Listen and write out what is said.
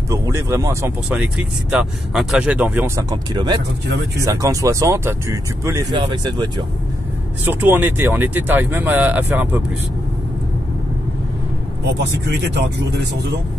Peux rouler vraiment à 100% électrique. Si tu as un trajet d'environ 50 km, 50 km, 50-60, tu peux les faire avec cette voiture. Surtout en été. En été, tu arrives même à faire un peu plus. Bon, par sécurité, tu auras toujours de l'essence dedans.